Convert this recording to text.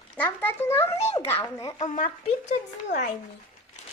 Na verdade não é um mingau, né? É uma pizza de slime.